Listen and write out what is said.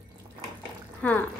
हाँ।